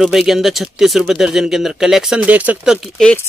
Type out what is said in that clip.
रुपए के अंदर, 36 रुपए दर्जन के अंदर। कलेक्शन देख सकते हो कि एक।